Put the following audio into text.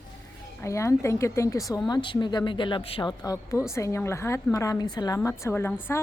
Ayan, thank you, thank you so much. Mega mega love shout out po sa inyong lahat. Maraming salamat sa walang sawa.